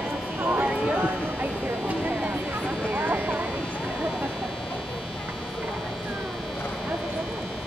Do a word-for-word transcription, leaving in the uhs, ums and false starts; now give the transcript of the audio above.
How are you? I hear all about.